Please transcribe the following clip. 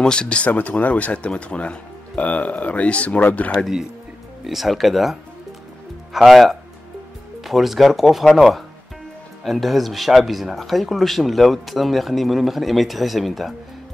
6 ዓመት ይሆናል ወይ 7 ዓመት ይሆናል። ረኢስ ሙራ አብዱልሃዲ ሳልቀዳ ሀ ፖሊስ ጋር ቆፍ ነዋ እንደ ህዝብ ሸዕብ ይዝና አኸይ ኩሉ ሽም ለውጥም የኽኒ ምንም የኽኒ እመይ ትሐሰብ እንታ።